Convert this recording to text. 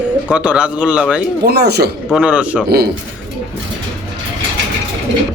কত রাসগোল্লা ভাই? 1500। 1500। হুম।